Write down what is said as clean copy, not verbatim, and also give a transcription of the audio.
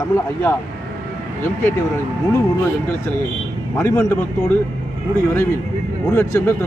தமிழ் ஐயா MKT அவர்களின் முழு உருவ வெண்கலச் சிலையை மணிமண்டபத்தோடு கூடிய விரைவில் 1 லட்சம் பேர்.